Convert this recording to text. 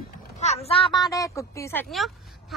Thảm da 3D cực kỳ sạch nhá.